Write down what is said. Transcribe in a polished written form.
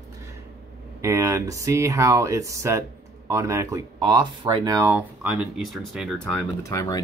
And see how it's set automatically off. Right now, I'm in Eastern Standard Time, and the time right